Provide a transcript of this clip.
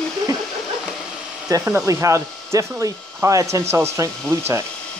Definitely hard, definitely higher tensile strength Blu Tack.